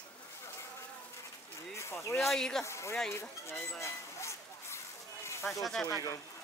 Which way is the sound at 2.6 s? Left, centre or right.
Left.